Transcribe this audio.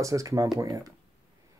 That says command point hit.